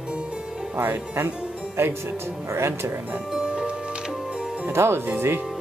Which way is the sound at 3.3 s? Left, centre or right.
Centre.